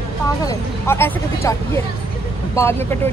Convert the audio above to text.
पागल है। और ऐसे करके चाट ये बाद में कटोरी।